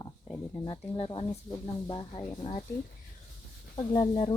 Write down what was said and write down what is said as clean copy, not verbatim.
Pwede na nating laruan sa loob ng bahay ang ating paglalaro.